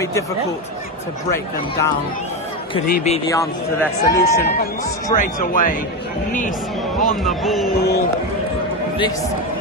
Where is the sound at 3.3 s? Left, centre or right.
Centre.